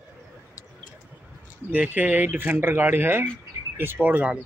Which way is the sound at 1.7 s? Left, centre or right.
Centre.